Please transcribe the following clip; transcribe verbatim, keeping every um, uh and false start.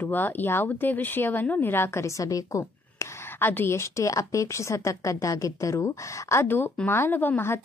ಯಾವುದೇ ವಿಷಯವನ್ನು ನಿರಾಕರಿಸಬೇಕು. ಅದು ಎಷ್ಟೇ ಅಪೇಕ್ಷಿಸತಕ್ಕದ್ದಾಗಿದ್ದರೂ ಅದು ಮಾನವ ಮಹತ್ವ.